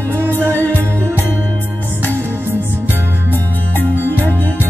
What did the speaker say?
얼굴에 쓰여진 슬픈 이야기.